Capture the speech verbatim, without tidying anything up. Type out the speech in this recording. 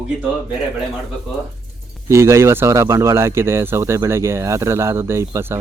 ಮುಗೀತು, ಬೇರೆ ಬೆಳೆ ಮಾಡಬೇಕು. ಈಗ ಐವತ್ತು ಸಾವಿರ ಬಂಡವಾಳ ಹಾಕಿದೆ ಸೌತೆ ಬೆಳೆಗೆ, ಅದರಲ್ಲಿ ಆದದ್ದೇ ಇಪ್ಪತ್ತು ಸಾವಿರ.